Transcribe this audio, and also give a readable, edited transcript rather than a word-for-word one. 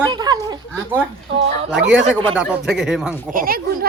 লাগি আছে ক'ৰবাত দাঁতত চাগে সেই মাংস। এনে গোন্ধ।